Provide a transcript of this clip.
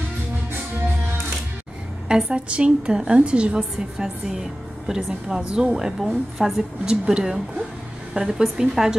Essa tinta, antes de você fazer, por exemplo, azul, é bom fazer de branco, para depois pintar de